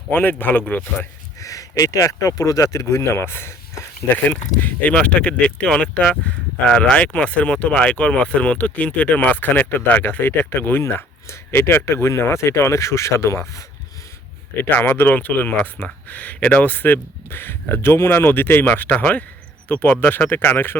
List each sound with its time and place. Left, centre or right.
0.1 s speech: left
1.4 s speech: left
2.7 s speech: left
4.1 s speech: left
14.6 s speech: left